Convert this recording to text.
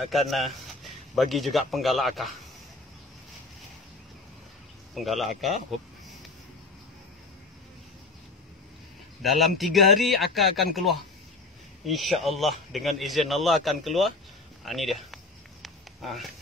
Akan bagi juga penggalak akar. Penggalak akar. Dalam 3 hari akar akan keluar. InsyaAllah, dengan izin Allah akan keluar. Ha, ni dia. Ha.